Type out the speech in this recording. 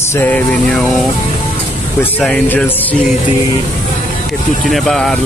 Avenue, questa Angel City che tutti ne parlano.